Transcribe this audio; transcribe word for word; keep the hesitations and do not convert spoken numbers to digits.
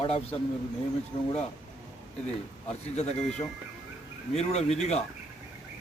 Ward ఆఫీసర్ని మీరు నియమించడం కూడా ఇది హర్షించదగ్గ విషయం. మీరు కూడా విధిగా.